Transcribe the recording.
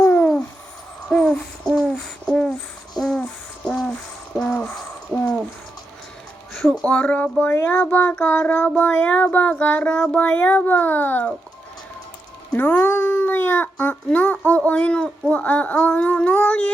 Uf, uf, uf, uf, uf, uf, uf, uf. Şu arabaya bak, arabaya bak, arabaya bak. Ne oldu ya? Ne o oyun ne oluyor?